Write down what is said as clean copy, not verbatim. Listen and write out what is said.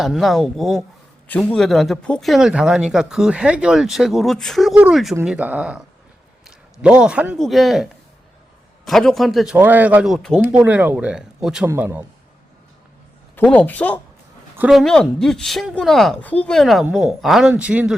안 나오고 중국 애들한테 폭행을 당하니까 그 해결책으로 출구를 줍니다. 너 한국에 가족한테 전화해가지고 돈 보내라고 그래. 5천만 원. 돈 없어? 그러면 네 친구나 후배나 뭐 아는 지인들.